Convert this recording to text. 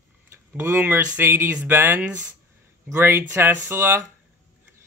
Blue Mercedes-Benz, gray Tesla.